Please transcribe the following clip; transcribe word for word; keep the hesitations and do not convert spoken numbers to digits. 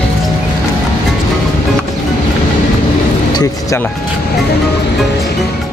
ठीक, चला।